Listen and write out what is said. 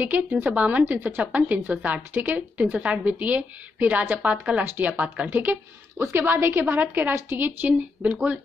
ठीक है, 352, 356, 360, ठीक है, 360 वित्तीय, फिर राज्य आपातकाल, राष्ट्रीय आपातकाल, ठीक है। उसके बाद देखिए भारत के राष्ट्रीय चिन्ह, बिल्कुल।